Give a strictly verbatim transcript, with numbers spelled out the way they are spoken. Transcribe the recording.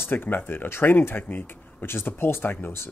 Method, a training technique, which is the pulse diagnosis.